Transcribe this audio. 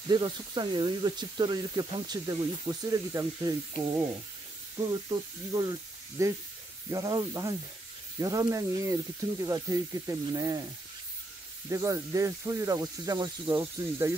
내가 속상해요. 이거 집터를 이렇게 방치되고 있고 쓰레기장 되어 있고, 그리고 또 이걸 내 여러 명이 이렇게 등기가 되어 있기 때문에 내가 내 소유라고 주장할 수가 없습니다.